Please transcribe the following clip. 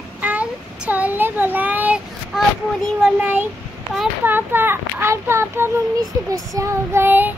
आज छोले बनाए और पूरी बनाई और पापा मम्मी से गुस्सा हो गए।